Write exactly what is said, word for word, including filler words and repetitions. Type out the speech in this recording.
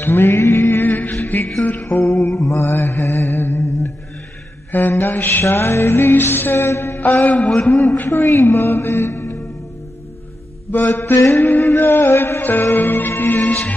Me if he could hold my hand, and I shyly said I wouldn't dream of it. But then I felt his